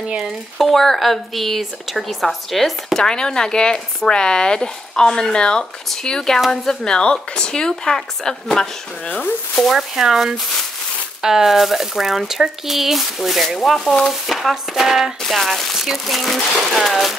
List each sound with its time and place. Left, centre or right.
0.6 s speech: centre
3.0 s speech: centre
9.0 s speech: left
9.6 s speech: centre
14.5 s a sound: centre
15.2 s speech: centre